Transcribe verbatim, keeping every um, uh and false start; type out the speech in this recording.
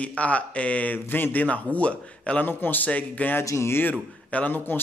A, é, vender na rua, ela não consegue ganhar dinheiro, ela não consegue.